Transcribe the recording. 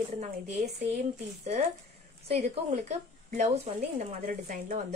கேட்டிருந்தாங்க இதே same piece. So இதுக்கு உங்களுக்கு பிளவுஸ் வந்து இந்த மாதிரி டிசைன்ல வந்து.